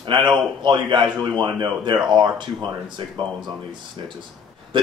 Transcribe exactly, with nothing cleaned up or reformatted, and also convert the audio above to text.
And I know all you guys really want to know, there are two hundred six bones on these snitches. The